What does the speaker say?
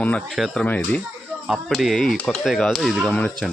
ఉన్న క్షేత్రమే ఇది. అప్పటి ఈ కొత్త కాదు, ఇది గమనించండి.